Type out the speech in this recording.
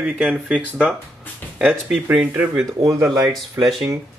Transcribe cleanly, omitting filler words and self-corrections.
We can fix the HP printer with all the lights flashing.